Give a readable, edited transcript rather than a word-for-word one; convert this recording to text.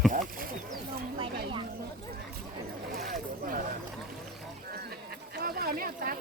ลงไปได้ยัง